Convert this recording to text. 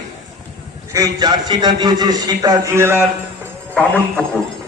সেই জার্সিটা দিয়েছে সীতা জুয়েলার বামনপুকুর।